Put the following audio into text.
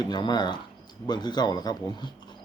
ลิปหยังมากอะเบิ่งคือเก่าแล้วครับผม